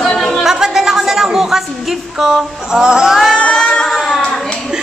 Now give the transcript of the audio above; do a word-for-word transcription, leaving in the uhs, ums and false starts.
Papadala ko na lang bukas gift ko. Oh.